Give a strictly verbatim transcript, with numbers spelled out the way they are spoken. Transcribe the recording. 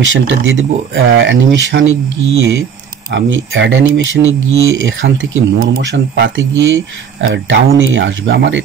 অ্যানিমেশনটা দিয়ে দেবো। অ্যানিমেশানে গিয়ে আমি অ্যাড অ্যানিমেশনে গিয়ে এখান থেকে মোর মোশন পাতে গিয়ে ডাউনে আসবে আমার।